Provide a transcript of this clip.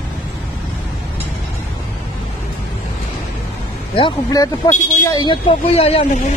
Ayan, kumpleto po si Kuya. Ingat po Kuya. Ayan.